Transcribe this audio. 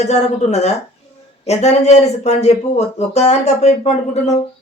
జరుగుతున్నదా? ఎంతైనా చేయాలి పని చెప్పు. ఒక్కదానికి అప్ప పండుకుంటున్నావు.